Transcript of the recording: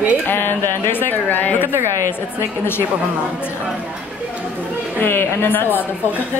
And then there's like, look at the rice. It's like in the shape of a mountain. Okay, and then that's So out of focus.